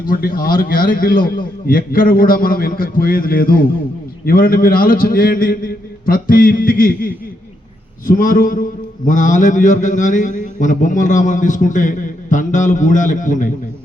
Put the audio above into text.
6 గ్యారెంటీల్లో ఎక్కడ కూడా మనం వెనకకు పోయేది లేదు. ఎవరైనా మీరు ఆలోచన చేయండి. ప్రతి ఇంటికి సుమారు మన ఆలయ నియోజకవర్గం కానీ మన బొమ్మల రామాన్ని తీసుకుంటే తండాలు గూడాలు ఎక్కువ ఉన్నాయి.